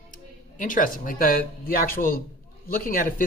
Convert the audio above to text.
Interesting. Like the actual looking at it.